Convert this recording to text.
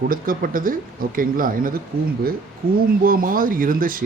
கொடுக்கப்பட்டது, ஓகேங்களா? என்னது? கூம்பு. கூம்பு மாதிரி இருந்த.